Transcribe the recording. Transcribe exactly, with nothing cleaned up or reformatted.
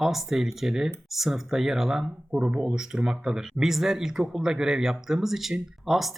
Az tehlikeli sınıfta yer alan grubu oluşturmaktadır. Bizler ilkokulda görev yaptığımız için az